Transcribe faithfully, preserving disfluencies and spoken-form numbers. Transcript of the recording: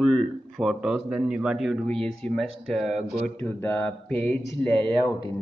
Photos, then what you do is you must uh, go to the page layout in.